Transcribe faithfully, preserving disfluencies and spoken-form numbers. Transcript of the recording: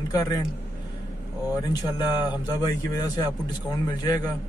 कर रहे हैं और इंशाल्लाह हमजा भाई की वजह से आपको डिस्काउंट मिल जाएगा।